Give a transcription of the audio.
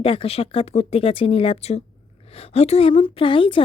দেখা সাক্ষাৎ করতে গেছে নীলাব্জ। হয়তো এমন প্রায়ই যায়।